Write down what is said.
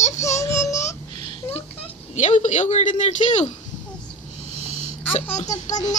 Yeah, we put yogurt in there too. I put the banana.